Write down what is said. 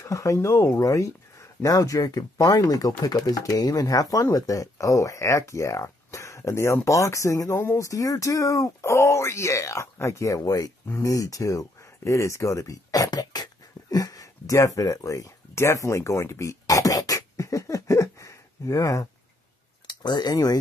I know, right? Now Jared can finally go pick up his game and have fun with it. Oh, heck yeah. And the unboxing is almost here, too. Oh, yeah. I can't wait. Me, too. It is going to be epic. Definitely. Definitely going to be epic. Yeah. But anyways,